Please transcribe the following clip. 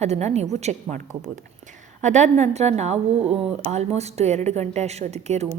ಅದನ್ನು ನೀವು ಚೆಕ್ ಮಾಡ್ಕೋಬೋದು. ಅದಾದ ನಂತರ ನಾವು ಆಲ್ಮೋಸ್ಟ್ 2 ಗಂಟೆ ಅಷ್ಟೊತ್ತಿಗೆ ರೂಮ್.